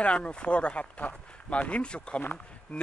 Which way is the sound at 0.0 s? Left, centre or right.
Centre.